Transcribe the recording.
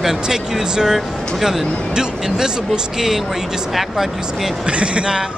We're going to take you to Zurich. We're going to do invisible skiing where you just act like you're skiing, but you're not.